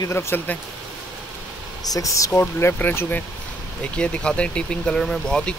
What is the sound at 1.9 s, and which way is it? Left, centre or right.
Speech, left.